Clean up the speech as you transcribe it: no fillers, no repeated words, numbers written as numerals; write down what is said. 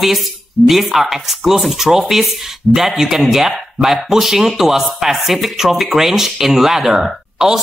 These are exclusive trophies that you can get by pushing to a specific trophy range in ladder.